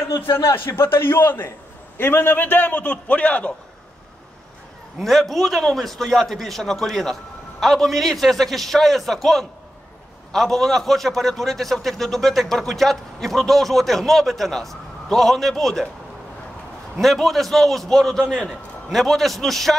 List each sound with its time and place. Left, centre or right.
0.4 s a man's voice: left
5.0 s a man's voice: centre
17.0 s a man's voice: centre